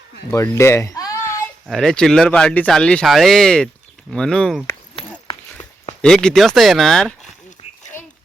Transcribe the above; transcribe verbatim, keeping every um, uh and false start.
Birthday आहे. अरे, चिल्लर पार्टी चालली शाळेत म्हणू. हे किती वाजता येणार?